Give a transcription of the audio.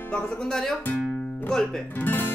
Bajo secundario, golpe.